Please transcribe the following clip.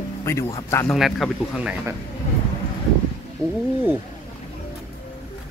ไปดูครับตามน้องแนทเข้าไปดูข้างในครับ โอ้